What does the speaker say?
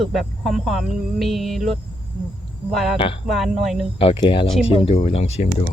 แบบหอมๆ มีรสหวาน อ่ะ หวานหน่อยนึง โอเคอ่ะลอง ชิม ชิมดูลองชิมดู